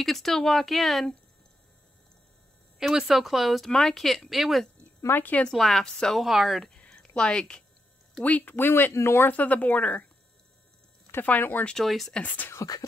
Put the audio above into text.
You could still walk in. It was so closed. My kids laughed so hard. Like, we went north of the border to find Orange Julius and still could.